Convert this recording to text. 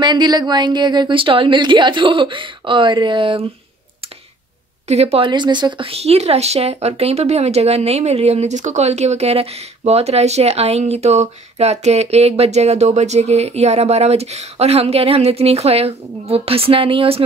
मेहंदी लगवाएंगे अगर कोई स्टॉल मिल गया तो। और क्योंकि पार्लर्स में इस वक्त अखीर रश है और कहीं पर भी हमें जगह नहीं मिल रही। हमने जिसको कॉल किया वो कह रहा है बहुत रश है, आएंगी तो रात के 1 बज जाएगा, 2 बजे के, 11-12 बजे। और हम कह रहे हैं हमने इतनी वो फंसना नहीं है उसमें।